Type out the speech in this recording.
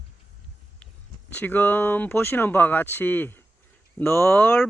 지금 보시는 바와 같이 넓은